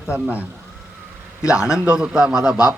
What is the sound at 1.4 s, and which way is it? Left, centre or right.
Speech, left.